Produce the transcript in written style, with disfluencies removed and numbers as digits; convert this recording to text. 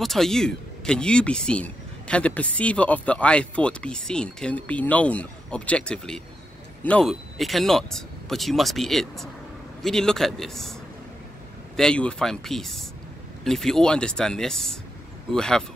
What are you? Can you be seen? Can the perceiver of the I thought be seen? Can it be known objectively? No, it cannot, but you must be it. Really look at this. There you will find peace. And if you all understand this, we will have